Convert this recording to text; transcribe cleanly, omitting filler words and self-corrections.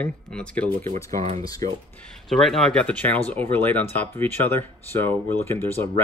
And let's get a look at what's going on in the scope. So right now I've got the channels overlaid on top of each other. So we're looking, there's a red.